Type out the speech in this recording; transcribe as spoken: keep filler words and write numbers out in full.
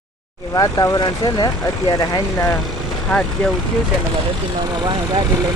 વાતાવરણ છે ને અત્યારે હાંજના હાથ જેવું થયું છે ને, મારા રતિમામાં વાહે ગાડી લઈને.